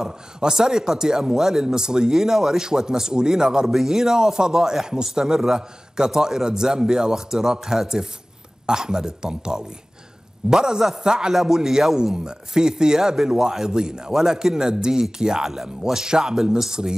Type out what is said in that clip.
وسرقة أموال المصريين ورشوة مسؤولين غربيين وفضائح مستمرة كطائرة زامبيا واختراق هاتف أحمد الطنطاوي. برز الثعلب اليوم في ثياب الواعظين، ولكن الديك يعلم والشعب المصري.